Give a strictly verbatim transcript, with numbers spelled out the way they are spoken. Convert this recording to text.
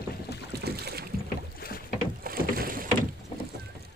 (no speech)